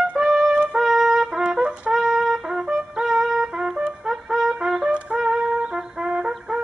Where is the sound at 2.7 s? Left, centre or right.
Centre.